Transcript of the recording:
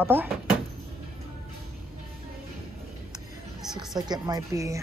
This looks like it might be